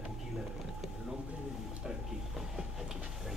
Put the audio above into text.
Tranquila, en el nombre de Dios, tranquilo. Aquí, tranquilo.